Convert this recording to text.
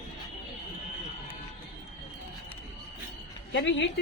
Can we heat?